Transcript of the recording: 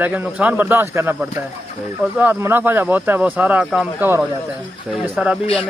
लेकिन नुकसान बर्दाश्त करना पड़ता है और साथ मुनाफा जब होता है वो सारा काम कवर हो जाता है। जिस तरह अभी हमें।